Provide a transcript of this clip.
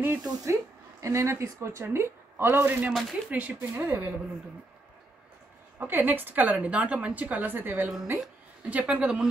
Any 2, 3 ఎన్నైనా తీసుకోవచ్చండి. All over India మనకి ఫ్రీ షిప్పింగ్ అనేది అవైలబుల్ ఉంటుంది. Okay, next colour అండి. దాంట్లో మంచి కలర్స్ అయితే అవైలబుల్ ఉన్నాయి. నేను చెప్పాను కదా.